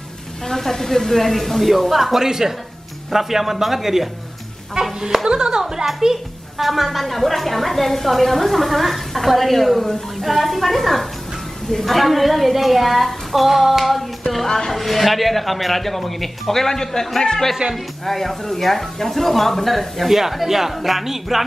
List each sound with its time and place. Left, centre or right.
0.5 s speech: centre
2.0 s speech: centre
2.2 s speech: centre
5.3 s speech: right
6.6 s a woman's voice: centre
20.1 s speech: centre